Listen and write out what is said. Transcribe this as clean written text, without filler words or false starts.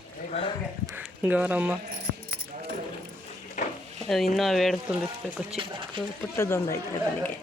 ಗೌರಮ್ಮ. ಇನ್ನೂ ಅವೆರಡು ತುಂಬಿಸ್ಬೇಕು. ಚಿಕ್ಕ ಪುಟ್ಟದೊಂದು ಐತೆ ಮನೆಗೆ.